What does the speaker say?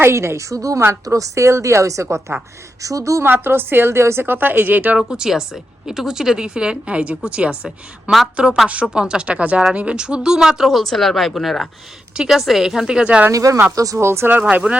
নাই, শুধুমাত্র সেল দেওয়া হয়েছে কথা, শুধুমাত্র সেল দেওয়া হয়েছে কথা। এই যে এটারও কুচি আছে, একটু কুচিটা দিকে ফিরেন, হ্যাঁ এই যে কুচি আছে, মাত্র 550 টাকা। যারা নেবেন শুধুমাত্র হোলসেলার ভাই বোনেরা, ঠিক আছে? এখান থেকে যারা নেবেন মাত্র হোলসেলার ভাই বোনেরা।